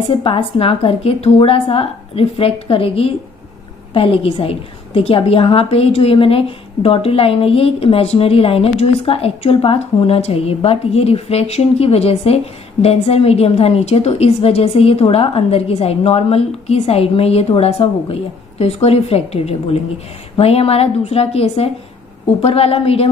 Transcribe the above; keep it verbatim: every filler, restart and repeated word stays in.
से पास ना करके थोड़ा सा रिफ्रैक्ट करेगी पहले की साइड। देखिए अब यहाँ पे जो ये मैंने डॉटेड लाइन है ये एक इमेजिनरी लाइन है जो इसका एक्चुअल पाथ होना चाहिए, बट ये रिफ्रैक्शन की वजह से डेंसर मीडियम था नीचे, तो इस वजह से ये थोड़ा अंदर की साइड, नॉर्मल की साइड में ये थोड़ा सा हो गई है, तो इसको रिफ्रैक्टेड रे बोलेंगे। वहीं हमारा दूसरा केस है, ऊपर वाला मीडियम।